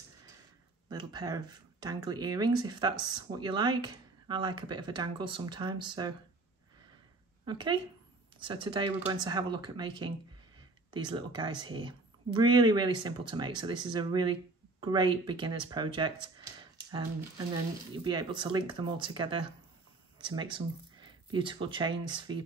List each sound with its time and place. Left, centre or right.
0.8 s speech: centre
7.4 s speech: centre
17.9 s speech: centre